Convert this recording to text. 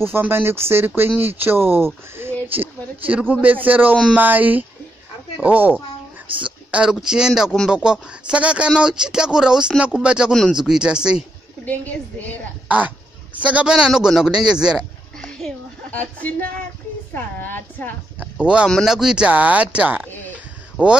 Kufamba nekuseri kwenyicho chiri kubetserawo mai. Oh, ari kuchienda kumba kwavo. Saka kana uchitakura usina kubata kunonzi kuita sei? Kudengezera. Ah, saka pane anogona kudengezera? Hatina kuisa hata. Ho, hamuna kuita hata. Ho.